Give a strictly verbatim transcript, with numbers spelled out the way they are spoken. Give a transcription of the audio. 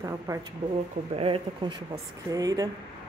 Tá a parte boa coberta com churrasqueira.